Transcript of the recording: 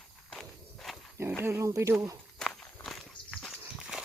เดี๋ยวเดินลงไปดู